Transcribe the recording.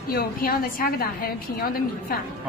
有平遥的掐个蛋，还有平遥的米饭。